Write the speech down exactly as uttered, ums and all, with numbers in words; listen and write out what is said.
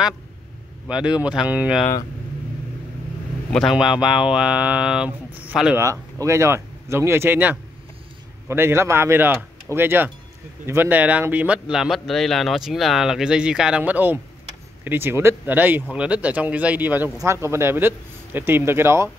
Và đưa một thằng một thằng vào vào uh, pha lửa, ok rồi, giống như ở trên nhá. Còn đây thì lắp vào a vê rờ, ok chưa? Thì vấn đề đang bị mất là mất ở đây là nó chính là là cái dây gi ca đang mất ôm. Thế thì chỉ có đứt ở đây hoặc là đứt ở trong cái dây đi vào trong cục phát có vấn đề với đứt. Để tìm được cái đó.